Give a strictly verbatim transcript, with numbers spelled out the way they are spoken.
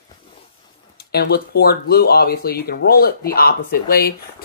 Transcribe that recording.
And with poured glue, obviously, you can roll it the opposite way.